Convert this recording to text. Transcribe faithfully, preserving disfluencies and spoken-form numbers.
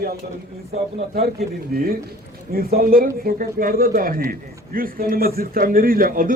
Yanların insafına terk edildiği, insanların sokaklarda dahi yüz tanıma sistemleriyle adım